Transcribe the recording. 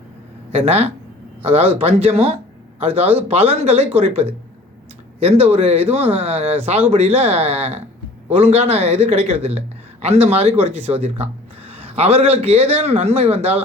என்ன, அதாவது பஞ்சமும் அதாவது பலன்களை குறைப்பது. எந்த ஒரு இதுவும் சாகுபடியில் ஒழுங்கான இது கிடைக்கிறது இல்லை, அந்த மாதிரி குறைச்சி சோதிருக்கான். அவர்களுக்கு ஏதேனும் நன்மை வந்தால்